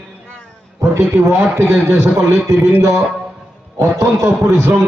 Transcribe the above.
প্রত্যেকটি ওয়ার্ড থেকে যে সকল নেতৃবৃন্দ অত্যন্ত পরিশ্রম।